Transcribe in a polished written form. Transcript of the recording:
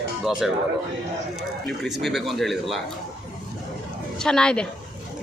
ದೋಸೆಗಳು ಅದು. ನೀವು ಕ್ರಿಸ್ಪಿ ಬೇಕು ಅಂತ ಹೇಳಿದ್ರಲ್ಲ. ಚೆನ್ನಾಗಿದೆ.